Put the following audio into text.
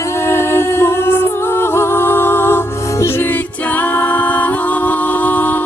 Мого життя.